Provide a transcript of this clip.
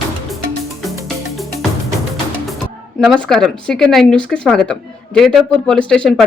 నమస్కారం, CK9 news కి స్వాగతం. Jagdevpur police station.